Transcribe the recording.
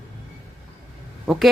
Ok.